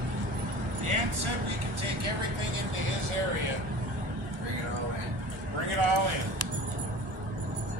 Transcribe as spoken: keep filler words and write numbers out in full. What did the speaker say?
Dan said we can take everything into his area. Bring it all in. Bring it all in.